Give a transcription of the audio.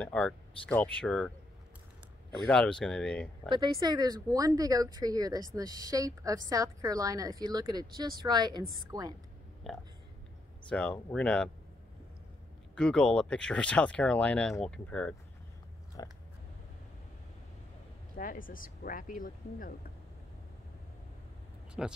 The art sculpture that we thought it was going to be. But they say there's one big oak tree here that's in the shape of South Carolina if you look at it just right and squint. Yeah. So we're going to Google a picture of South Carolina and we'll compare it. That is a scrappy looking oak. It's not